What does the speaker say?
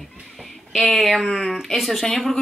Eso, sueño por